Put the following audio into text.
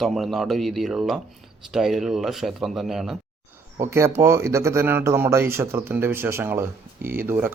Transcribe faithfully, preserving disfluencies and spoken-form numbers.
തമിഴ്നാട് രീതിയിലുള്ള സ്റ്റൈലിലുള്ള ക്ഷേത്രം തന്നെയാണ്. ഓക്കെ, അപ്പോൾ ഇതൊക്കെ തന്നെയാണ് നമ്മുടെ ഈ ക്ഷേത്രത്തിന്റെ വിശേഷങ്ങൾ. ഈ ദൂരെ.